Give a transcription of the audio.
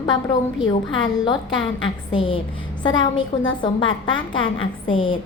บำรุงผิวพรรณลดการอักเสบ สะเดามีคุณสมบัติต้านการอักเสบ